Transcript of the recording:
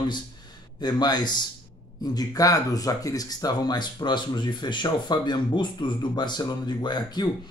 Nomes mais indicados, aqueles que estavam mais próximos de fechar, o Fabian Bustos, do Barcelona de Guayaquil.